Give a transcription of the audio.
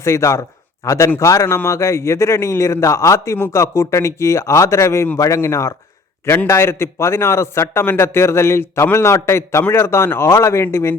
செய்தார். அதன் காரணமாக எதிரணியில் இருந்த அதிமுக கூட்டணிக்கு ஆதரவையும் வழங்கினார். 2016 சட்டமன்ற தேர்தலில் தமிழ்நாட்டை தமிழர்தான் ஆள வேண்டும்.